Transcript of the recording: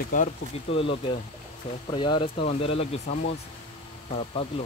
Explicar un poquito de lo que se va a sprayar. Esta bandera es la que usamos para Paclo.